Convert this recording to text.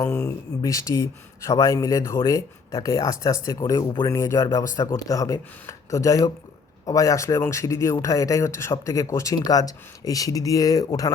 বৃষ্টি সবাই মিলে ধরে তাকে আস্তে আস্তে করে উপরে নিয়ে যাওয়ার ব্যবস্থা করতে হবে। তো যাই হোক, সবাই আসলো এবং সিঁড়ি দিয়ে ওঠা এটাই হচ্ছে সবথেকে কঠিন কাজ। এই সিঁড়ি দিয়ে ওঠা।